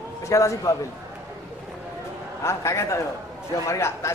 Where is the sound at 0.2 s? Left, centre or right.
Left.